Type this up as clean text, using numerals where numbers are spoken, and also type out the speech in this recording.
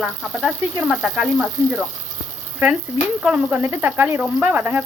அப்போ தான் சீக்கிரமாக தக்காளி மசிஞ்சிரும். ஃப்ரெண்ட்ஸ், மீன் குழம்புக்கு வந்துட்டு தக்காளி ரொம்ப வதங்க.